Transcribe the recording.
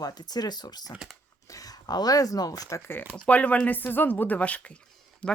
Ці ресурси. Але, знову ж таки, опалювальний сезон буде важкий.